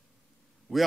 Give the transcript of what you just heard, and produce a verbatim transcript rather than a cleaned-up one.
We